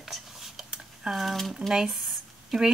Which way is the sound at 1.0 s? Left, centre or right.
Centre.